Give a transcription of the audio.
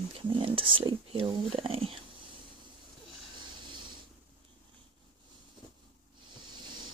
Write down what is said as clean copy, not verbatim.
Coming in to sleep here all day.